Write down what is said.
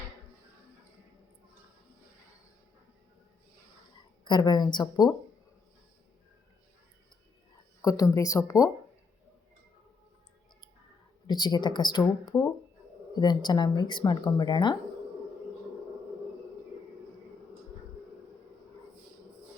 ಕರಿಬೇವಿನ ಸೊಪ್ಪು, ಕೊತ್ತಂಬರಿ ಸೊಪ್ಪು, ರುಚಿಗೆ ತಕ್ಕಷ್ಟು ಉಪ್ಪು. ಇದನ್ನು ಚೆನ್ನಾಗಿ ಮಿಕ್ಸ್ ಮಾಡ್ಕೊಂಬಿಡೋಣ.